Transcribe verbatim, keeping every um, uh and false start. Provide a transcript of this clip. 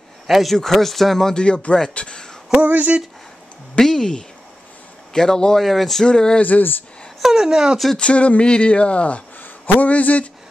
As you curse them under your breath? Or is it B, get a lawyer and sue their asses and announce it to the media? Or is it